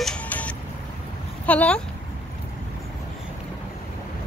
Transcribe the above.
Hello?